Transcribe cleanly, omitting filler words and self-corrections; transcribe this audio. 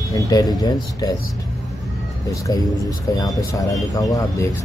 Intelligence test. इसका use इसका यहाँ पे सारा लिखा हुआ आप देख।